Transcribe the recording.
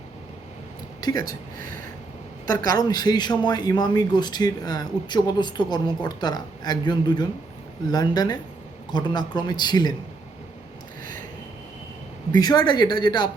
ঠিক আছে, তার কারণ সেই সময় ইমামি গোষ্ঠীর উচ্চপদস্থ কর্মকর্তারা একজন দুজন লন্ডনে ঘটনাক্রমে ছিলেন। বিষয়টা যেটা যেটা।